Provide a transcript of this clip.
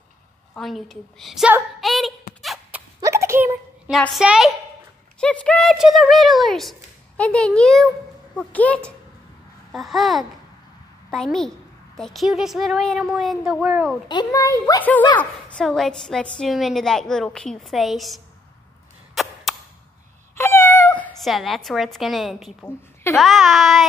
On YouTube. So, Annie, look at the camera. Now say, subscribe to the Riddlers, and then you will get a hug by me, the cutest little animal in the world. And my wet self. So let's zoom into that little cute face. Hello. So that's where it's gonna end, people. Bye.